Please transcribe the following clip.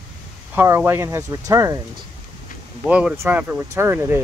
Power Wagon has returned. And boy, what a triumphant return it